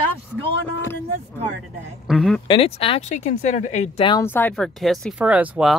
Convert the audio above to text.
Stuff's going on in this car today. And it's actually considered a downside for Kissyfur as well.